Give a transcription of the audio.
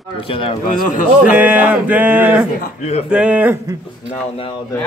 Look at our vice president. Damn, damn, damn. Now the.